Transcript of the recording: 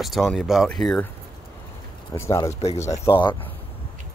Was telling you about here. It's not as big as I thought.